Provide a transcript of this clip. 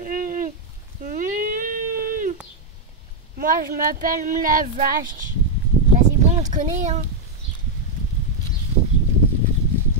Moi, je m'appelle la vache. Bah, c'est bon, on te connaît, hein.